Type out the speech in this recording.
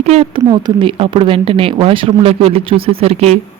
అర్థమవుతుంది. అప్పుడు వెంటనే వాష్రూమ్లోకి వెళ్ళి చూసేసరికి.